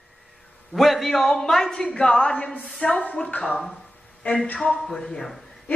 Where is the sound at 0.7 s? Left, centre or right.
Centre; by 2.5 s left.